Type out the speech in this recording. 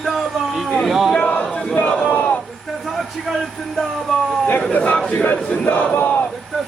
രക്തസാക്ഷികൾ സിന്ദാബാദ്. രക്തസാക്ഷികൾ സിന്ദാബാദ്.